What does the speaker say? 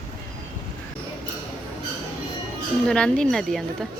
ಒಂದು ನಂದಿನಿ ನದಿ ಅಂದತ.